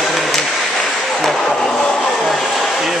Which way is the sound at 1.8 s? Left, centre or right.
Centre.